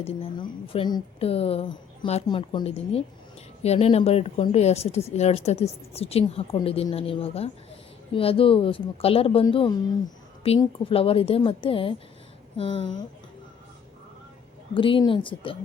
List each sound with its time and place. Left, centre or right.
0.0 s speech: left
14.7 s speech: left